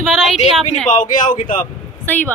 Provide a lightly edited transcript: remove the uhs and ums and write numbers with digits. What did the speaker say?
Variety देख भी नहीं पाओगे, आओगे तो आप। सही बात।